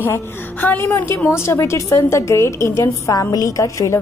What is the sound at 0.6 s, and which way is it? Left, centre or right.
Speech, left.